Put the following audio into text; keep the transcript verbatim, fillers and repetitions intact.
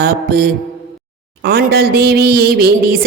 ஆண்டாள் தேவியை வேண்டி.